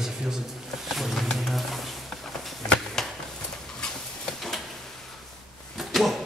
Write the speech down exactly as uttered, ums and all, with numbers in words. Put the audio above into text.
It feels like. Whoa!